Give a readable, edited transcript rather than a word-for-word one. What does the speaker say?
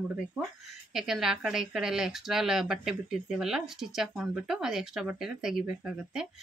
ಬಿಡಬೇಕು. ಯಾಕೆಂದರೆ ಆ ಕಡೆ ಈ ಕಡೆ ಎಲ್ಲ ಎಕ್ಸ್ಟ್ರಾ ಬಟ್ಟೆ ಬಿಟ್ಟಿರ್ತೀವಲ್ಲ, ಸ್ಟಿಚ್ ಹಾಕ್ಕೊಂಡ್ಬಿಟ್ಟು ಅದು ಎಕ್ಸ್ಟ್ರಾ ಬಟ್ಟೆನ ತೆಗಿಬೇಕಾಗುತ್ತೆ.